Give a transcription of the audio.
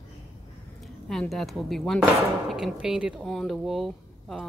And that will be wonderful. You can paint it on the wall.